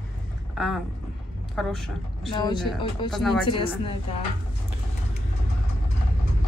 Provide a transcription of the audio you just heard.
Хорошая. Да, очень, очень интересная, да.